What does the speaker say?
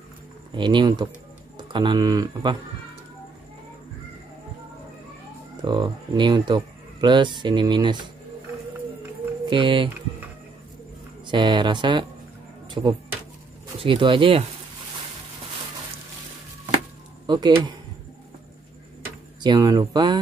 Nah, ini untuk tekanan apa? Tuh, ini untuk plus, ini minus. Oke, saya rasa cukup segitu aja ya. Oke, jangan lupa.